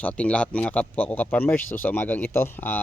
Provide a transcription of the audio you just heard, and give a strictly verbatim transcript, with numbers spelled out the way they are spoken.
Sa ating lahat mga kapwa ko ka-farmers. So sa umagang ito, ah,